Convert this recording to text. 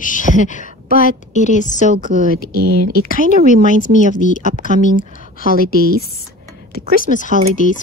But it is so good, and it kind of reminds me of the upcoming holidays, the Christmas holidays.